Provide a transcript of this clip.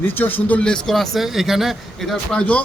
নিচেও সুন্দর লেস করা আছে এখানে। এটার প্রাইসও।